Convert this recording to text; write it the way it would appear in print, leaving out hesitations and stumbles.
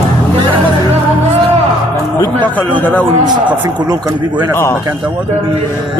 كان ملتقى الأدباء والمثقفين كلهم كانوا بيجوا هنا في المكان دوت.